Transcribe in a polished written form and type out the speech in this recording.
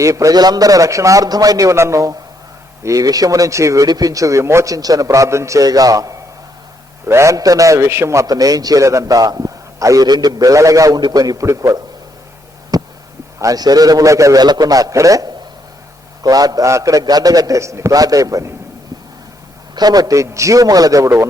ఈ ప్రజలందరి రక్షణార్థమై నీవు నన్ను ఈ విషయము నుంచి విడిపించు, విమోచించు అని ప్రార్థన చేయగా వెంటనే విషయం అతను ఏం చేయలేదంట, అవి రెండు బిళ్ళలుగా ఉండిపోయినాయి. ఇప్పటికి కూడా ఆయన శరీరంలోకి అవి వెళ్లకుండా అక్కడే క్లాట్, అక్కడే గడ్డ కట్టేసింది, క్లాట్ అయిపోయింది. కాబట్టి జీవము గల దేవుడు.